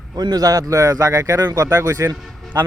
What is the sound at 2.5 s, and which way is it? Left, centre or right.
Speech, right.